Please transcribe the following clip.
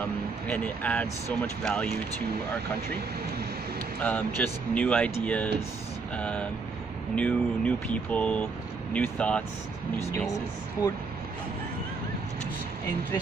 And it adds so much value to our country. Just new ideas, new people, new thoughts, new spaces. Food.